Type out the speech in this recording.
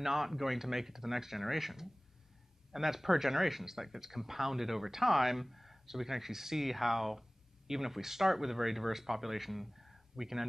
Not going to make it to the next generation. And that's per generation, so that gets compounded over time, so we can actually see how, even if we start with a very diverse population, we can end